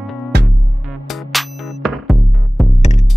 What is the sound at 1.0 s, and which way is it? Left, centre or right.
Music, centre.